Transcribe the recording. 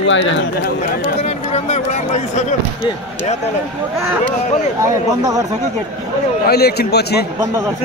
आइरह। बन्द गर्छ कि गेट? अहिले एकछिन पछि बन्द गर्छ।